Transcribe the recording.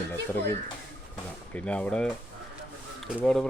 അത്രയ്ക്ക് ഇതാണ്. പിന്നെ അവിടെ ഒരുപാട്.